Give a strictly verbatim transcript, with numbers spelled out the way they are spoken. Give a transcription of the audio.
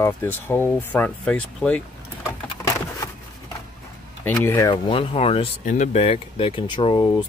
Off this whole front face plate, and you have one harness in the back that controls.